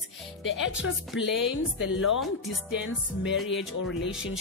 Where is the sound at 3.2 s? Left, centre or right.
Left.